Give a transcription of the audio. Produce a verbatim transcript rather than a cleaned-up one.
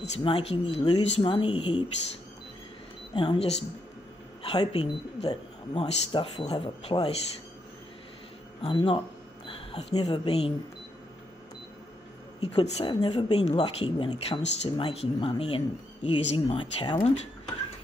It's making me lose money heaps. And I'm just hoping that my stuff will have a place. I'm not, I've never been, you could say I've never been lucky when it comes to making money and using my talent.